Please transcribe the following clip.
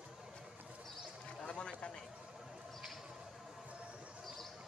Tara mo na ikan eh.